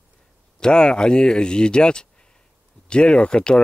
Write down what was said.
Да, они едят дерево, которое